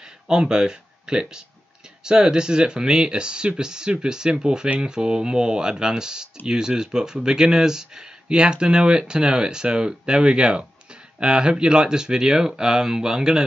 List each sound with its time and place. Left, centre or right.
0.3 s speech: centre